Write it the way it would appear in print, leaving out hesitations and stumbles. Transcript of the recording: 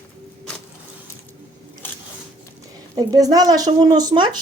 Якби знала, що воно смачно,